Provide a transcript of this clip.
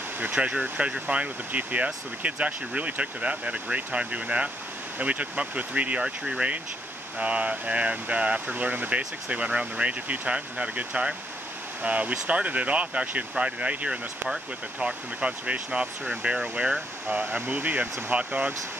Treasure find with the GPS. So the kids actually really took to that. They had a great time doing that. And we took them up to a 3D archery range. And after learning the basics, they went around the range a few times and had a good time. We started it off actually on Friday night here in this park with a talk from the conservation officer and Bear Aware, a movie and some hot dogs.